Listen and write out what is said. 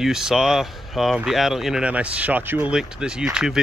You saw the ad on the internet and I shot you a link to this YouTube video.